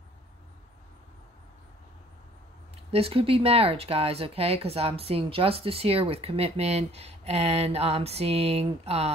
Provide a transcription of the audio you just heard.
This could be marriage, guys, okay? Because I'm seeing justice here with commitment, and I'm seeing